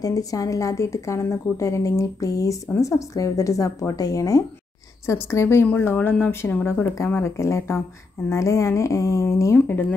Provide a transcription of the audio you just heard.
എന്റെ ചാനൽ ആദ്യമായിട്ട് കാണുന്ന കൂട്ടുകാരുണ്ടെങ്കിൽ പ്ലീസ് ഒന്ന് സബ്സ്ക്രൈബ് ചെയ്തിട്ട് സപ്പോർട്ട് ചെയ്യണേ. സബ്സ്ക്രൈബ് ചെയ്യുമ്പോൾ ഓൾ എന്ന ഓപ്ഷനും കൂടെ കൊടുക്കാൻ മറക്കല്ലേ കേട്ടോ. എന്നാലേ ഞാൻ ഇനിയും ഇടുന്ന.